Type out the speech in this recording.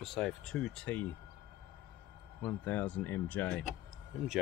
Safe 2T 1000 MJ. MJ.